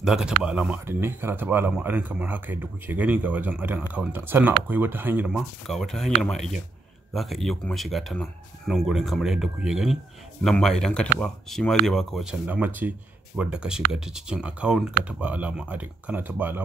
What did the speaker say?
Za ka taɓa alama adding ne. Kana taɓa alama adding kamar haka yadda kuke gani, ga wajen adding account. Sannan akwai wata hanyar ma, ga wata hanyar ma again, za ka iya kuma shiga ta nan gurin kamar yadda kuke gani. Nan ma idan ka taɓa, shi ma zai baka waccan damar ce wadda ka shiga ta cikin account, ka taɓa alama adding. Kana taɓa alama.